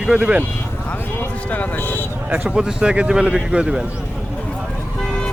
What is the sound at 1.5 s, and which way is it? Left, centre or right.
Speech, left.